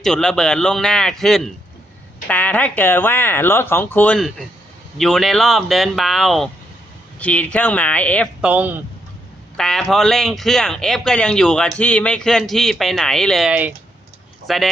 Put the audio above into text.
จุดระเบิดล่วงหน้าขึ้น แต่ถ้าเกิดว่ารถของคุณ อยู่ในรอบเดินเบา ขีดเครื่องหมาย F ตรง แต่พอเร่งเครื่อง F ก็ยังอยู่กับที่ไม่เคลื่อนที่ไปไหนเลย แสด